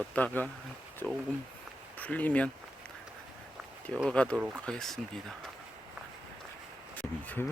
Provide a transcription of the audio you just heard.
걷다가 조금 풀리면 뛰어가도록 하겠습니다.